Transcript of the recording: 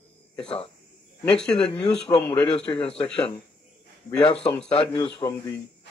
SR. Next, in the news from radio station section, we have some sad news from the